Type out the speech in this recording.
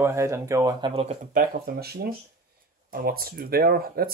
Go ahead and go and have a look at the back of the machine on what's to do there. Let's